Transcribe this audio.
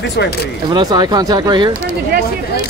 This way, please. And Vanessa, eye contact right here. Turn the dress here, please.